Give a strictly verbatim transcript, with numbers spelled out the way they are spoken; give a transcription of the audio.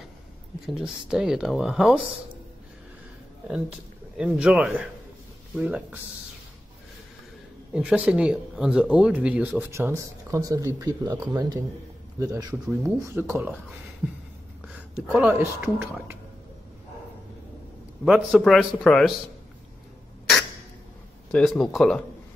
You can just stay at our house and enjoy, relax. Interestingly, on the old videos of Chance, constantly people are commenting that I should remove the collar. The collar is too tight. But surprise, surprise, there is no collar.